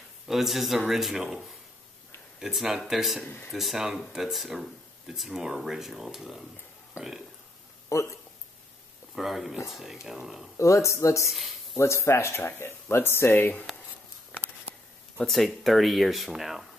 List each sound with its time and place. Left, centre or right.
0.3 s speech: centre
2.4 s speech: centre
7.9 s speech: left
9.1 s speech: centre
10.6 s speech: left
11.2 s speech: centre
11.8 s speech: left
15.1 s speech: centre